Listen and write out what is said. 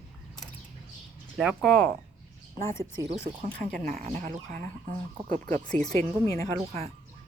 แล้วก็ หน้า14รู้สึกค่อนข้างจะหนานะคะ ลูกค้านะก็เกือบเกือบ4 เซนก็มีนะคะ ลูกค้า